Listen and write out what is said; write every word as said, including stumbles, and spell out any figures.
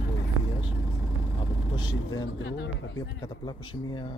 Βοηθείας από πτώση δέντρου, η οποία καταπλάκωσε μια.